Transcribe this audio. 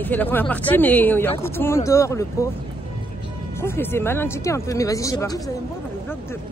Il fait la première partie, mais il y a encore tout le monde dehors, le pauvre. Je trouve que c'est mal indiqué un peu, mais vas-y, je sais pas. Vous allez me voir dans le vlog de.